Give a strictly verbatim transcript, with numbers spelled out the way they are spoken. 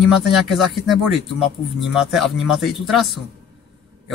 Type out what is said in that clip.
Vnímáte nějaké záchytné body, tu mapu vnímáte a vnímáte i tu trasu.